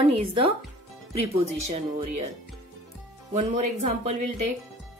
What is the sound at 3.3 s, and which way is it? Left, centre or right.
Speech, centre.